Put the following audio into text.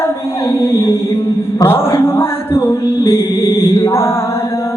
আলামিন, রহমাতুল লিল।